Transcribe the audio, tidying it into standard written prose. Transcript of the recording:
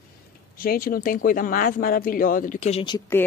Gente, não tem coisa mais maravilhosa do que a gente ter.